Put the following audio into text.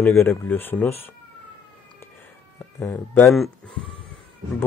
Görebiliyorsunuz. Ben bu